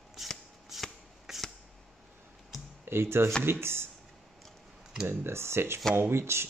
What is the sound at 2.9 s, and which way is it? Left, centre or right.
Speech, right.